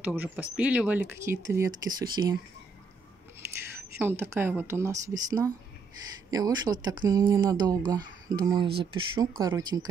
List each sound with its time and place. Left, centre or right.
0.0 s speech: centre
4.0 s speech: centre